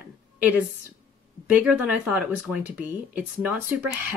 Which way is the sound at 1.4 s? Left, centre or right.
Centre.